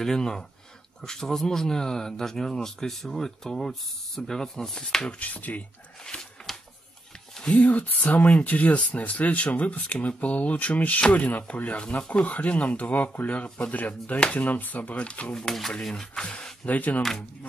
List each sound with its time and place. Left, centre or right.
0.0 s speech: centre
5.2 s speech: left
6.1 s a sound: left
7.6 s speech: left
15.0 s speech: left
15.3 s speech: centre
16.6 s speech: left